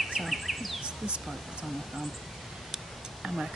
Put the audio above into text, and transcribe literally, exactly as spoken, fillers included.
So it's this part that's on the thumb. I'm gonna